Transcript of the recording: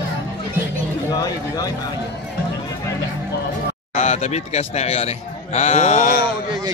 3 hari, 3 hari, 4 hari. Ah, tapi tekan snap juga ni. Oh, okey.